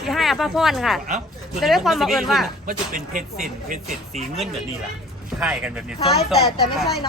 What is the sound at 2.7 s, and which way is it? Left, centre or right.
Speech, right.